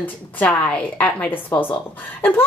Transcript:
dye at my disposal. And plus,